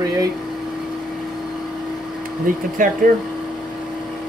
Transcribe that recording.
Leak detector.